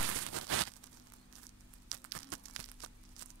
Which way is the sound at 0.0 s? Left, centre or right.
Right.